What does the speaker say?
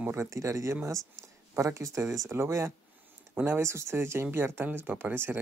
Retirar y demás, para que ustedes lo vean. Una vez ustedes ya inviertan, les va a aparecer.